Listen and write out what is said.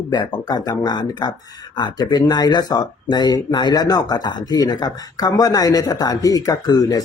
แบบของการทำงานนะครับ อาจจะเป็นในและ ในและนอกสถานที่นะครับคำว่าในสถานที่ก็คือใน